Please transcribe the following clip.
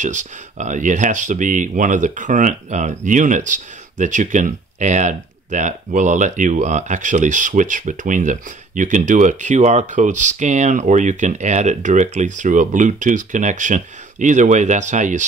It has to be one of the current units that you can add that will let you actually switch between them. You can do a QR code scan, or you can add it directly through a Bluetooth connection. Either way, that's how you